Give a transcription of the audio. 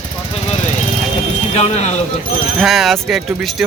হ্যাঁ, আজকে একটু বৃষ্টি।